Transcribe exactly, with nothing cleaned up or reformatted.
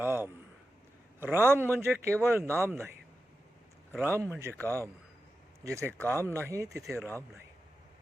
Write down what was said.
राम राम म्हणजे केवळ नाम नाही, राम म्हणजे काम. जिथे काम नाही तिथे राम नाही.